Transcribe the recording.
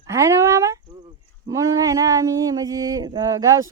आहे ना मामा? म्हणून आहे ना आम्ही म्हणजे गाव.